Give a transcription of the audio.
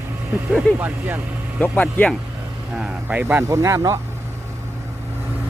บ้านเกี้ยง จกบ้านเกี้ยง ไปบ้านโพนงามเนาะ